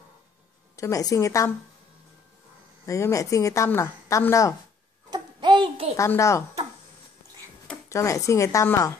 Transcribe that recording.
Cho mẹ xin cái tăm. Lấy cho mẹ xin cái tăm nào. Tăm đâu? Tăm đâu? Cho mẹ xin cái tăm nào.